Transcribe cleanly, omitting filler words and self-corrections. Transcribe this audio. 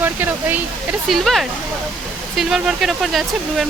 ওয়ার্কের, এই এটা সিলভার ওয়ার্কের ওপর যাচ্ছে, ব্লু এর।